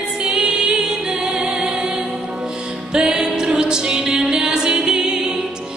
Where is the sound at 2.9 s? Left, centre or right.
Centre.